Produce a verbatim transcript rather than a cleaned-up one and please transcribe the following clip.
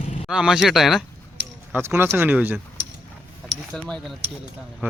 रामा शेट आहे ना? आज कुणा संग नियोजन? दिसल मैदानात केलं चांगलं.